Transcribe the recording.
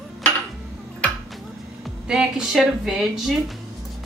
Tem aqui cheiro verde.